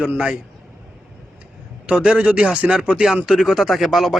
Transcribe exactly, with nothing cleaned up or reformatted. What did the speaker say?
নাই। তোদের যদি হাসিনার প্রতি আন্তরিকতা থাকে, ভালোবাসা।